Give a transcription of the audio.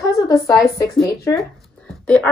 Because of the size 6 nature, they are